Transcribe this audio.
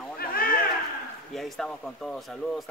Onda gallega. Y ahí estamos con todos. Saludos.